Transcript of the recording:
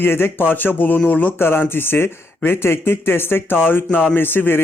Yedek parça bulunurluk garantisi ve teknik destek taahhütnamesi verildi.